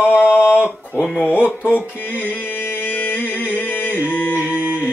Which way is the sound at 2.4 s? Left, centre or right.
Left.